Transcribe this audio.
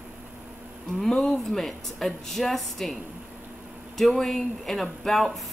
Movement, adjusting, doing an about